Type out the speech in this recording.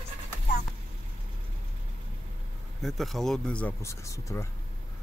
Это холодный запуск с утра.